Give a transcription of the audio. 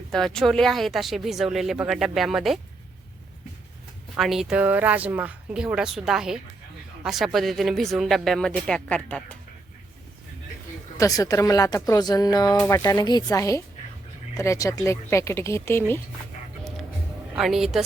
तर छोले आहेत असे भिजवलेले बघा डब्यामध्ये. आणि इथं राजमा घेवडा सुद्धा आहे. अशा पद्धतीने भिजवून डब्यामध्ये पॅक करतात. तसं तर मला आता फ्रोझन वाटाणा घ्यायचं आहे, तर याच्यातलं एक पॅकेट घेते मी. आणि इथं.